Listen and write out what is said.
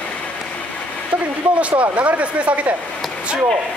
特にピボの人は流れてスペース開けて中央。